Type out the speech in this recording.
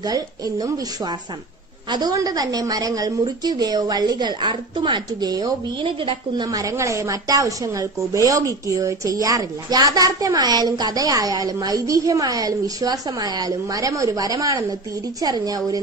എന്നും വിശ്വാസം. അതുകൊണ്ട് തന്നെ മരങ്ങൾ മുറിക്കുകയോ വള്ളികൾ അറുത്തുമാറ്റുകയോ വീണുകിടക്കുന്ന മരങ്ങളെ മറ്റാവശ്യങ്ങൾക്ക് ഉപയോഗിക്കുകയോ ചെയ്യാറില്ല. യാഥാർത്ഥ്യമായാലും കഥയായാലും ഐതിഹ്യമായാലും വിശ്വാസമായാലും മരം ഒരു വരമാണെന്ന് തിരിച്ചറിഞ്ഞ ഒരു